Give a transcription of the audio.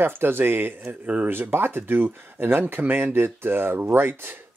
Does a, or is about to do an uncommanded right.